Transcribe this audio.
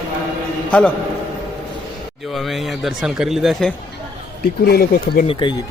હાલો, જો અમે અહીંયા દર્શન કરી લીધા છે. ટીકુર એ લોકો ખબર નહીં કઈ.